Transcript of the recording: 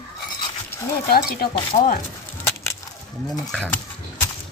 Nè cho chị cho có à. Nó khẳng.